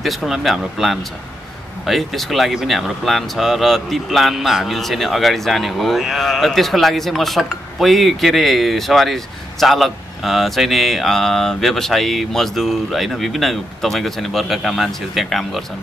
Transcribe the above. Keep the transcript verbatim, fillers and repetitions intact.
त्यसको लागि पनि हाम्रो प्लान छ है, त्यसको लागि पनि हाम्रो प्लान छ र ती प्लानमा हामीले चाहिँ नि अगाडि जाने हो। र त्यसको लागि चाहिँ म सबै के अरे सवारी चालक चाहिँ नि व्यवसायी, मजदुर होइन, विभिन्न तपाईँको चाहिँ वर्गका मान्छेहरू त्यहाँ काम गर्छन्।